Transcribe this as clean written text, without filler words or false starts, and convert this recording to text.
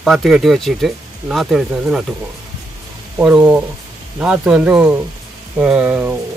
பாத்தி கட்டி வச்சுட்டு நாற்று எடுத்து வந்து நட்டுக்குவோம். ஒரு நாற்று வந்து.